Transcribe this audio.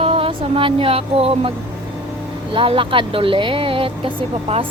Samahan niyo ako maglalakad ulit kasi papasok.